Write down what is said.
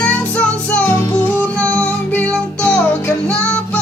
Son sempurna, bilang toh kenapa.